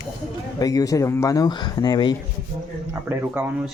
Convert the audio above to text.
થઈ ગયું છે જમવાનું અને ભાઈ આપણે રોકાવાનું.